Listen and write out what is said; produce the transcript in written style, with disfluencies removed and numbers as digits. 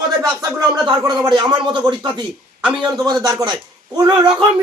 তোমাদের ব্যবসাগুলো আমরা দাঁড় করাতে পারি। আমার মতো গরিব পাতি আমি যেন তোমাদের দাঁড় করাই কোনো রকম।